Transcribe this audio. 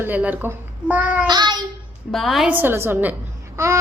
எல்லாருக்கும் பாய் சொல்ல சொன்னேன்.